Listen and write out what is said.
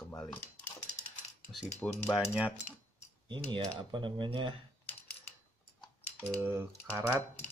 Kembali. Meskipun banyak ini ya, apa namanya, karat.